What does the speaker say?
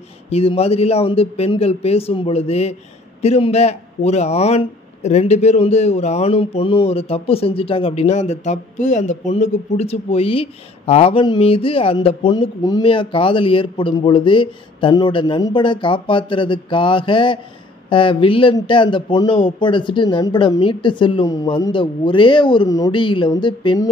இது மாதிரிலாம் வந்து பெண்கள் பேசும் பொழுது திரும்ப ஒரு ஆண் ரெண்டு பேரும் வந்து ஒரு ஆணும் பொண்ணும் ஒரு தப்பு செஞ்சுட்டாங்க அப்படின்னா அந்த தப்பு அந்த பொண்ணுக்கு பிடிச்சி போய் அவன் மீது அந்த பொண்ணுக்கு உண்மையாக காதல் ஏற்படும் பொழுது தன்னோட நண்பனை காப்பாற்றுறதுக்காக வில்லன்ட்ட அந்த பொண்ணை ஒப்படைச்சிட்டு நண்பனை மீட்டு செல்லும் அந்த ஒரே ஒரு நொடியில் வந்து பெண்.